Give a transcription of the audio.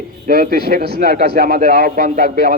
জননেত্রী শেখ হাসিনার কাছে আমাদের আহ্বান থাকবে।